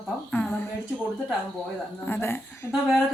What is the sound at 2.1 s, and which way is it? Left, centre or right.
Speech, left.